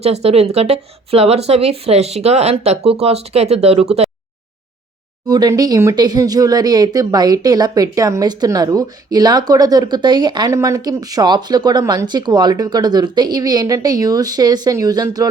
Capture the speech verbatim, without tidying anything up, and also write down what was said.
చేస్తారు. ఎందుకంటే ఫ్లవర్స్ అవి ఫ్రెష్గా అండ్ తక్కువ కాస్ట్కి అయితే దొరుకుతాయి. చూడండి, ఇమిటేషన్ జ్యువెలరీ అయితే బయట ఇలా పెట్టి అమ్మేస్తున్నారు. ఇలా కూడా దొరుకుతాయి అండ్ మనకి షాప్స్లో కూడా మంచి క్వాలిటీ కూడా దొరుకుతాయి. ఇవి ఏంటంటే యూజ్ చేసి and use and throw.